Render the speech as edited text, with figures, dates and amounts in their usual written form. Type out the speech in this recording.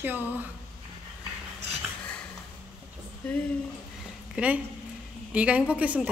귀여워. 그래? 네가 행복했으면.